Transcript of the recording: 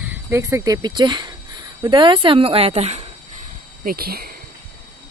देख सकते हैं पीछे, उधर से हम लोग आया था। देखिए।